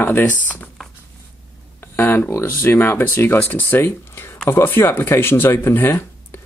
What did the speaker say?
Out of this, and we'll just zoom out a bit so you guys can see. I've got a few applications open here.